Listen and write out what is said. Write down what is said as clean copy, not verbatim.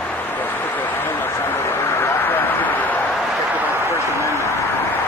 You guys put their hand on somebody, they're in a lockdown, people are protected by the First Amendment.